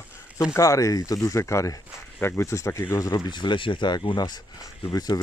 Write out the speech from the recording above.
Są kary i to duże kary. Jakby coś takiego zrobić w lesie, tak jak u nas, żeby sobie.